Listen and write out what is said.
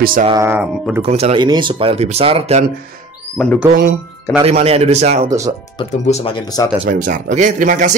Bisa mendukung channel ini supaya lebih besar dan mendukung Kenari Mania Indonesia untuk bertumbuh semakin besar dan semakin besar. Oke, terima kasih.